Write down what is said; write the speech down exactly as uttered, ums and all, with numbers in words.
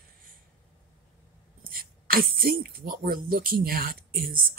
I think what we're looking at is